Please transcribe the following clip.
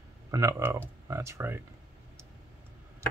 But no O. That's right.